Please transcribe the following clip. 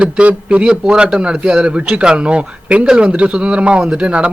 எடுத்து பெரிய போராட்டம் நடத்தி அதில் வெற்றி காணணும். பெண்கள் வந்துட்டு சுதந்திரமாக வந்துட்டு.